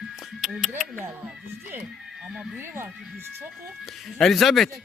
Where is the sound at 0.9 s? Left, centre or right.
Right.